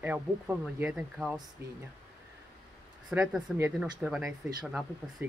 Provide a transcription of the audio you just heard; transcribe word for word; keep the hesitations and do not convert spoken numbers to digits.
Evo, bukvalno jedem kao svinja. Sretna sam jedino što je Vanessa išla napolje pa se.